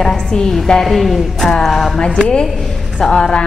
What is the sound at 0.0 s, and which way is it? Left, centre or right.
Speech, centre.